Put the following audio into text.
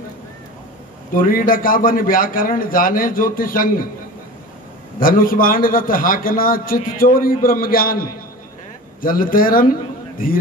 तुरी डकाबन व्याकरण जाने ज्योतिषंग, धनुष बाण रथ हाकना चित चोरी ब्रह्म ज्ञान, जल तैरन धीर।